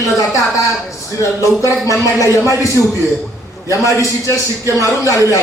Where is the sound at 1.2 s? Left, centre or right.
Left.